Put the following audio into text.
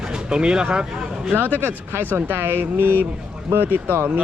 ตรงนี้แล้วครับ แล้วถ้าเกิดใครสนใจมีเบอร์ติดต่อมี